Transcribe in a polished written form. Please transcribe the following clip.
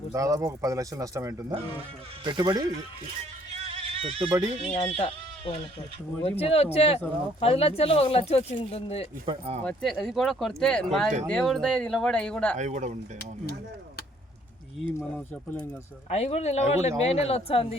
దాదాపు ఒక 10 లక్షలు నష్టం ఏంటుందా? పెట్టుబడి అంత వచ్చేది వచ్చే 10 లక్షలు 1 లక్ష వచ్చింది. వచ్చే అది కూడా కొడితే మా దేవుడి దయ నిలబడి అవి కూడా. అవి కూడా ఉంటాయి, అవును. ఈ మనం చెప్పలేం కదా సార్. అవి కూడా నిలబడలే, మే నెల వచ్చింది.